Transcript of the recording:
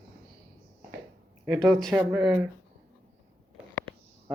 এটা হচ্ছে আপনার।